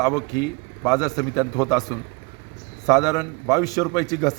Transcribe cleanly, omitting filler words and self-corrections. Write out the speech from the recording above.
आवक ही बाजार समित्यांत होत असून साधारण 2200 रुपयाची घस.